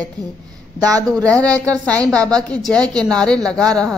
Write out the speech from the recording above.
थे। दादू रह रहकर साईं बाबा की जय के नारे लगा रहा।